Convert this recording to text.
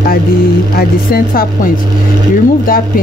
at the center point. You remove that pin.